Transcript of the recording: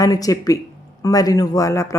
అని చెప్పి. మరి నువ్వు అలా.